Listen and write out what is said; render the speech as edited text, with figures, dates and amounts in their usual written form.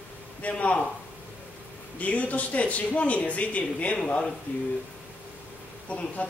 で、まあ理由として地方に根付いているゲームがあるっていうことも立て。